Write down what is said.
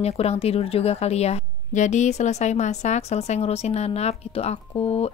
Kurang tidur juga kali ya. Jadi selesai masak, selesai ngurusin Nanap, itu aku